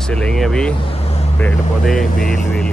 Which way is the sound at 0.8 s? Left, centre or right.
Centre.